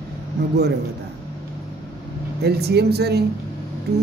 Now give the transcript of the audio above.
نو ګوره وتا LCM سره.